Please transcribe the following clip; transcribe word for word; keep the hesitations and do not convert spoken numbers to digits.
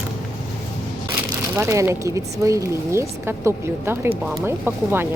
Вареники від своєї лінії з картоплею та грибами. Пакування.